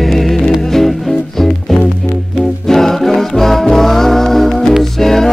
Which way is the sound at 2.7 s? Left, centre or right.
Centre.